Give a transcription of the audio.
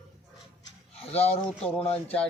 हजारो तरुणांच्या.